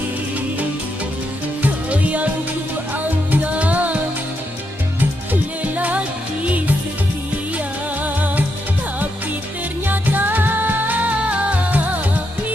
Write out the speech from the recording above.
Kau yang ku anggap lelaki setia, tapi ternyata.